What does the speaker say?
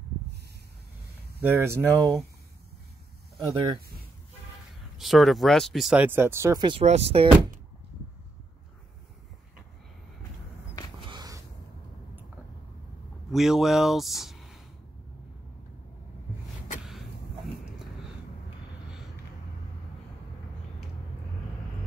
There is no other sort of rust besides that surface rust there. Wheel wells.